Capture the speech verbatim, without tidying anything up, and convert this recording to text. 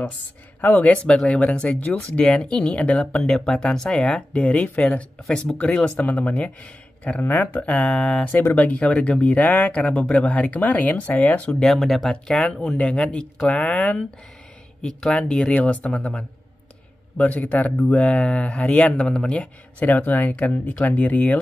Halo guys, balik lagi bareng saya Jules dan ini adalah pendapatan saya dari Facebook Reels teman-teman ya. Karena uh, saya berbagi kabar gembira karena beberapa hari kemarin saya sudah mendapatkan undangan iklan iklan di Reels teman-teman. Baru sekitar dua harian teman-teman ya, saya dapat undangan iklan, iklan di Reels.